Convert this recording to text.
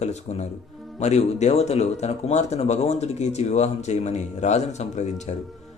కలుసుకున్నారు. మరియు దేవతలు తన కుమార్తెను భగవంతుడికి ఇచ్చి వివాహం చేయమని రాజును సంప్రదించారు.